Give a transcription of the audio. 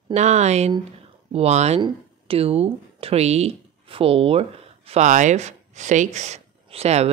9. 1, 2, 3, 4, 5, 6, 7.